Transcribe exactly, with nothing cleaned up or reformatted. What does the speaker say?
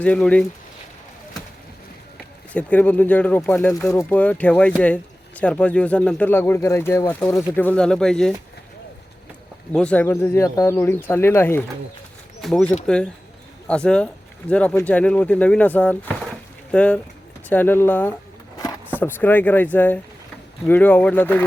जे लोडिंग शेतकरी बंधूंच्याकडे रोपं आल्यानंतर रोपं ठेवायची आहेत, चार पाच दिवसांनंतर लागवड करायची आहे. वातावरण सुटेबल झालं पाहिजे. भोस साहेबांचं जे आता लोडिंग चाललेलं आहे बघू शकतोय. असं जर आपण चॅनलवरती नवीन असाल तर चॅनलला सबस्क्राईब करायचं आहे. व्हिडिओ आवडला तर.